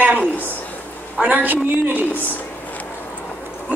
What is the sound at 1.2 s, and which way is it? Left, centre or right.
Speech, right.